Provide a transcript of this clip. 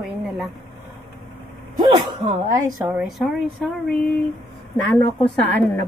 Na lang. Oh, ay, sorry, sorry, sorry. Naano ako sa ano, na.